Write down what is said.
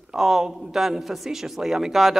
all done facetiously. I mean, God